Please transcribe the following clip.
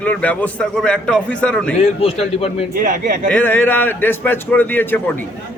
ব্যবস্থা করবে একটা অফিসারও নেই। Rail, postal department. এরা ডেসপ্যাচ করে দিয়েছে বডি।